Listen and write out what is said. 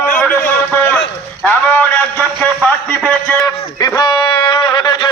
এমন একজনকে প্রার্থী পেয়েছে বিপুল।